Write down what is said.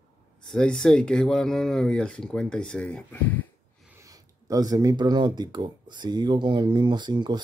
6, 6, que es igual a 9, 9 y al 56. Entonces, mi pronóstico, sigo con el mismo 5,